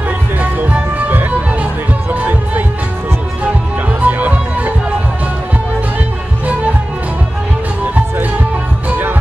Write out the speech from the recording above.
Weet je, ik loop nu weg, want anders liggen er zo meteen twee in gazons van die cavia. En toen zei hij, ja,